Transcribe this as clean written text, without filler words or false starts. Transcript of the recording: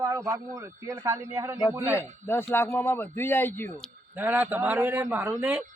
વાળો ભાગ હું તેલ ખાલી નેહરે ને હું લઈ. 10 લાખમાં બધું જ આવી ગયું. ના ના, તમારું ને મારું નહીં.